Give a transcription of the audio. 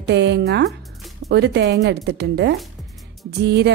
തേങ്ങ, ഒരു തേങ്ങ എടുത്തിട്ടുണ്ട്. ജീരകം.